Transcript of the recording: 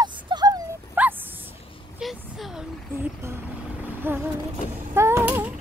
Just only bus. Just only bus.